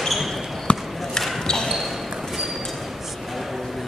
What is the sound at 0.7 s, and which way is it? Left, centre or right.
Basketball bounce, left.